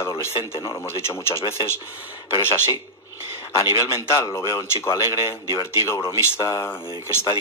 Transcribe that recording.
Adolescente, ¿no? Lo hemos dicho muchas veces, pero es así. A nivel mental lo veo un chico alegre, divertido, bromista, que está